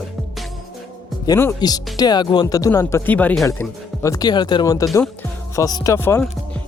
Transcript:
ಏನು ಇಷ್ಟೇ ಆಗುವಂಥದ್ದು ನಾನು ಪ್ರತಿ ಬಾರಿ ಹೇಳ್ತೀನಿ. ಅದಕ್ಕೆ ಹೇಳ್ತಾ ಇರುವಂಥದ್ದು, first of all.